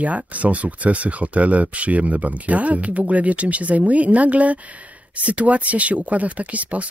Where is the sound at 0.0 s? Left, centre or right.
Right.